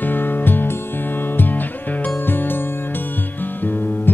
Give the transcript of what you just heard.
(no speech)